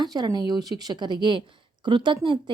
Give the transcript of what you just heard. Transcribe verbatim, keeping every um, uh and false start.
ದಿನಾಚರಣೆಯು ಶಿಕ್ಷಕರಿಗೆ ಕೃತಜ್ಞತೆ.